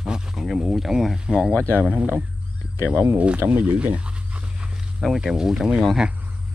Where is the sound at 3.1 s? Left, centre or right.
Right.